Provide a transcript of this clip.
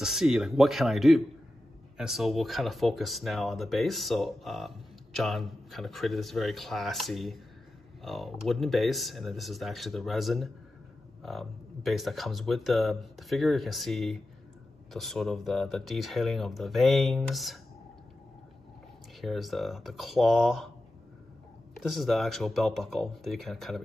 To see, like, what can I do? And so we'll kind of focus now on the base. So John kind of created this very classy wooden base, and then this is actually the resin base that comes with the figure. You can see the sort of the detailing of the veins. Here's the claw. This is the actual belt buckle that you can kind of